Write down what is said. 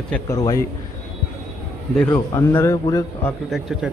Check करो भाई, देख रहे हो अंदर पूरे आर्किटेक्चर चेक।